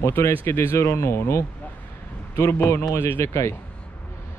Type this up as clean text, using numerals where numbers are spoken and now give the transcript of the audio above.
Motorul este de 0,9, nu? Da. Turbo 90 de cai.